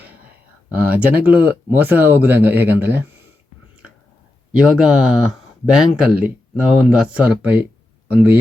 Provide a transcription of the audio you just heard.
ಜನಗಳು ಮೋಸ ಹೋಗುದು ಹೇಗಂದರೆ, ಇವಾಗ ಬ್ಯಾಂಕಲ್ಲಿ ನಾವೊಂದು 10,000 ರೂಪಾಯಿ ಒಂದು.